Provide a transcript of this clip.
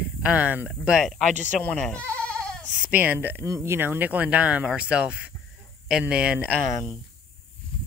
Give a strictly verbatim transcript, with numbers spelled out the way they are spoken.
Um, but I just don't wanna spend, you know, nickel and dime ourselves and then, um,